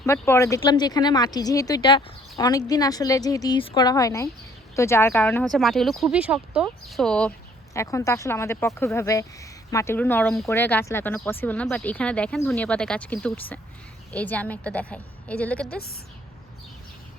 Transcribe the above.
But পরে দেখলাম যে এখানে মাটি যেহেতু এটা অনেক দিন আসলে যেহেতু ইউজ করা হয় নাই, তো যার কারণে হচ্ছে মাটিগুলো খুবই শক্ত। সো এখন তো আসলে আমাদের পক্ষে ওইভাবে মাটিগুলো নরম করে গাছ লাগানো পসিবল না। বাট এখানে দেখেন ধনিয়া পাতা গাছ কিন্তু উঠছে। এই যে আমি একটা দেখাই, এই যে look at this.